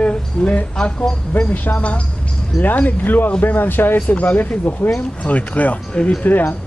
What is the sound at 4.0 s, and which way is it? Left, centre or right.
Speech, left.